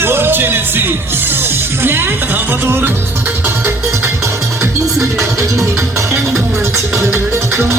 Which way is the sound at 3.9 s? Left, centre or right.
Right.